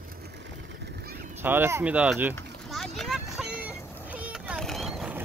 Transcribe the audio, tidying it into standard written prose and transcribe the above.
잘했습니다, 아주. 마지막.